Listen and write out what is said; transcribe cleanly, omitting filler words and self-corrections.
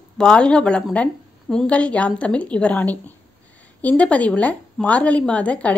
வாழ்க வளமுடன். உங்கள் யாம் தமிழ் யுவராணி. இந்த பதிவில் மார்கழி மாத கடை.